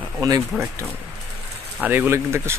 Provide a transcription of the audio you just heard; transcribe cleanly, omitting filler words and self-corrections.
অনেক বড় একটা ওড়না। আর এগুলো কিন্তু একটা।